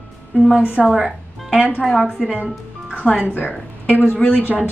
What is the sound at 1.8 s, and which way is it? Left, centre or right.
A woman's voice, centre.